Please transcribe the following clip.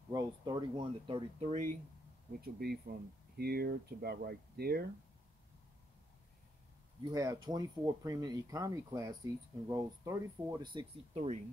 Rows 31 to 33, which will be from here to about right there. You have 24 premium economy class seats in rows 34 to 63.